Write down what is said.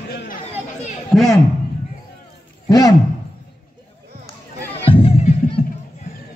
குளம் குளம்.